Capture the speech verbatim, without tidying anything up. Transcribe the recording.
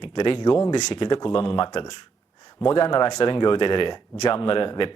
Teknikleri yoğun bir şekilde kullanılmaktadır. Modern araçların gövdeleri, camları ve